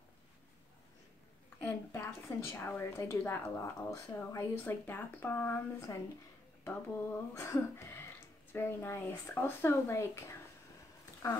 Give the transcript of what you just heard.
And baths and showers, I do that a lot also. I use like bath bombs and bubbles. It's very nice. Also, like,